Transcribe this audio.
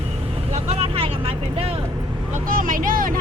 แล้วก็มาถ่ายกับ My Fender แล้วก็ Miner นะ